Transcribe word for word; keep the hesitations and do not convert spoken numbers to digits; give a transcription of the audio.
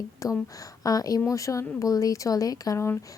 একদম ইমোশন বললেই চলে, কারণ।